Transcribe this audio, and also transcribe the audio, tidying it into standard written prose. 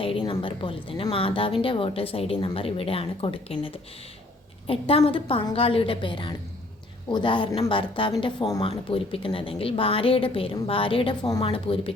ID number പോലെ തന്നെ മാതാവിന്റെ voters ID number ഇവിടെയാണ് കൊടുക്കേണ്ടത്. എട്ടാമത് പങ്കാളിയുടെ പേരാണ്. ഉദാഹരണം, ഭർത്താവിന്റെ ഫോമാണ് പൂരിപ്പിക്കുന്നതെങ്കിൽ ഭാര്യയുടെ പേരും ഭാര്യയുടെ ഫോമാണ്.